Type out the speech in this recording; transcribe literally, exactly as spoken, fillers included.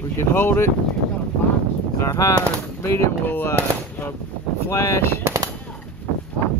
We can hold it, and our high or medium will uh, uh, flash.